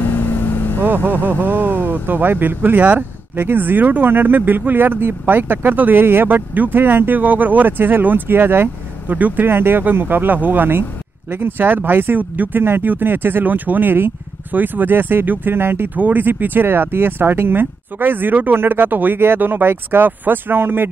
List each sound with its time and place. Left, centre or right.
0.8 s speech: right